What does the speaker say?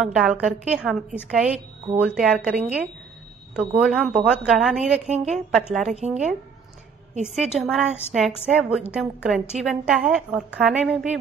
डाल करके हम इसका एक घोल तैयार करेंगे। तो घोल हम बहुत गाढ़ा नहीं रखेंगे, पतला रखेंगे। इससे जो हमारा स्नैक्स है वो एकदम क्रंची बनता है और खाने में भी।